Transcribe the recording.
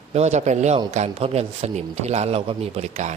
ไม่ว่าจะเป็นเรื่องของการพ่นกันสนิมที่ร้านเราก็มีบริการ